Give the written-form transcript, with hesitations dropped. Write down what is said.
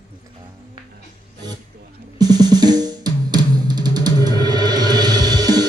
ครับ ได้กี่ตัวครับ